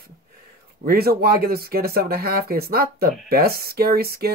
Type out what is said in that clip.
Reason why I give this skin a 7.5, because it's not the best scary skin.